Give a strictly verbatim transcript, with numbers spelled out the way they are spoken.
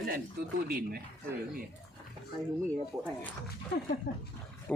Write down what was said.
นั่นตู้ตู้ดินไหมเออนี่ ไอ้หูมีเนี่ยปวดให้